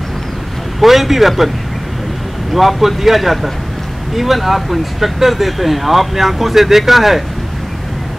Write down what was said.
कोई भी वेपन जो आपको दिया जाता है, इवन आपको इंस्ट्रक्टर देते हैं, आपने आंखों से देखा है।